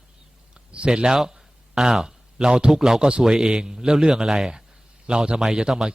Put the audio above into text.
เสร็จแล้วอ้าวเราทุกข์เราก็ซวยเองแล้วเรื่องอะไร เราทำไมจะต้องมา